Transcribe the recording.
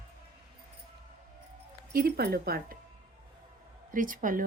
ఇది పళ్ళు part, rich పళ్ళు.